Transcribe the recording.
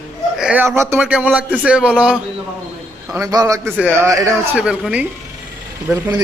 এই আরফাত, তোমার কেমন লাগতেছে বলো? অনেক ভালো লাগতেছে। এটা হচ্ছে ব্যালকনি, ব্যালকনি।